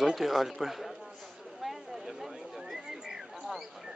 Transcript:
Sind die Альпы.